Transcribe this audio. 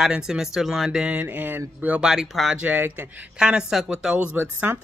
Got into Mr. London and Real Body Project and kind of stuck with those, but something